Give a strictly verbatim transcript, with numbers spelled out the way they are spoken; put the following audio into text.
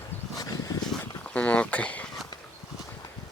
No okej.